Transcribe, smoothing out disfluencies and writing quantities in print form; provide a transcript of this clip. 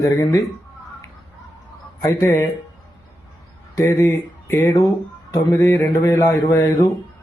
జరిగింది. అయితే తేదీ 7/9/2025.